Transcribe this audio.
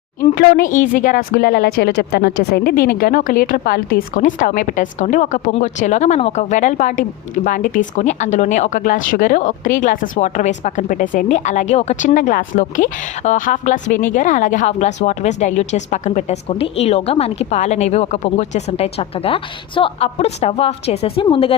ఇంట్లోనే ఈజీగా రసగుల్లాలు ఎలా చేయాలో చెప్తాను, వచ్చేసేయండి. దీనికి గాను 1 లీటర్ పాలు తీసుకొని స్టవ్ మీద పెట్టేసుకోండి. ఒక పొంగు వచ్చేలోగా మనం ఒక వెడల్పాటి బాండి తీసుకొని అందులోనే ఒక గ్లాస్ షుగర్, ఒక 3 గ్లాసెస్ వాటర్ వేసి పక్కన పెట్టేసేయండి. అలాగే ఒక చిన్న గ్లాస్లోకి half glass vinegar, అలాగే half glass water వేసి డైల్యూట్ చేసి పక్కన పెట్టేసుకోండి. ఈలోగా మనకి పాలు అనేవి ఒక పొంగు వచ్చేసి ఉంటాయి చక్కగా. సో అప్పుడు స్టవ్ ఆఫ్ చేసేసి ముందుగా